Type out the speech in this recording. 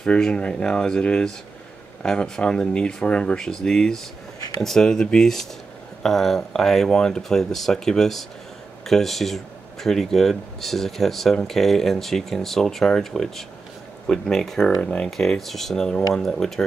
Version right now as it is, I haven't found the need for him versus these. Instead of the Beast, I wanted to play the Succubus because she's pretty good. She's a 7k and she can soul charge, which would make her a 9k. It's just another one that would turn.